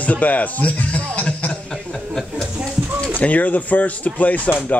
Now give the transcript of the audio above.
The best. And you're the first to play Sundog.